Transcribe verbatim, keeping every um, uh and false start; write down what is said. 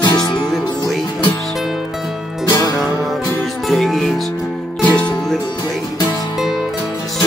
Just a little ways, one of these days, just a little ways.